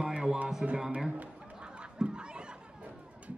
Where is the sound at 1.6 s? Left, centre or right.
Centre.